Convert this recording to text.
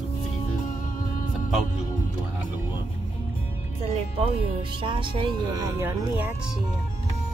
Gì sắp bao nhiêu hà lúa. 这里包有啥些有还有你啊去。